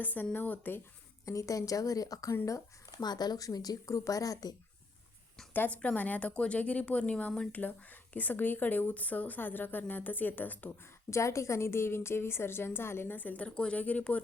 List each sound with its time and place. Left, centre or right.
0.0 s a woman's voice: left
1.2 s speech: left
3.0 s speech: left
5.5 s a woman's voice: left
11.1 s a woman's voice: left